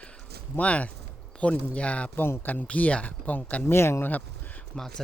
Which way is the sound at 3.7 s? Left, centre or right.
Left.